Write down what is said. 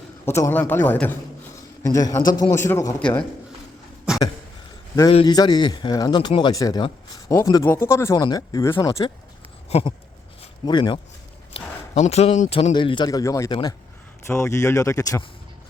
어쩌고 하려면 빨리 와야 돼요. 이제 안전통로 실으로 가볼게요. 내일 이 자리 안전통로가 있어야 돼요. 근데 누가 꽃가루를 세워놨네? 이거 왜 세워놨지? 모르겠네요. 아무튼 저는 내일 이 자리가 위험하기 때문에 저기 18개 층.